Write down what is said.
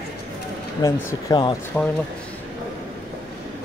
Rent a car toilets.